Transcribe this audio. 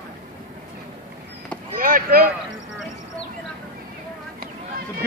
Good eye, Coop.